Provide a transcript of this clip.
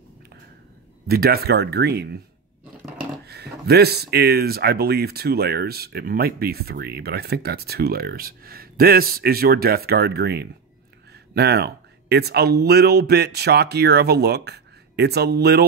The Death Guard Green. This is, I believe, 2 layers. It might be 3, but I think that's 2 layers. This is your Death Guard Green. Now, it's a little bit chalkier of a look. It's a little